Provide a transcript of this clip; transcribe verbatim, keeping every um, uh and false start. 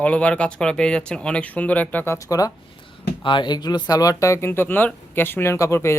All over কাজ করা পেয়ে যাচ্ছেন, অনেক সুন্দর একটা কাজ করা। আর এগুলো সালোয়ারটা কিন্তু আপনার ক্যাশমিলিয়ন কাপড় পেয়ে।